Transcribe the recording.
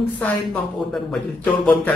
សែនបងប្អូនដឹងមិនចូលបុណ្យ។